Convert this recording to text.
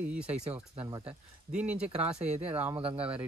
ఈ సైజే వస్తుంది అనమాట. దీని నుంచి క్రాస్ అయ్యేది రామగంగా వెరైటీ.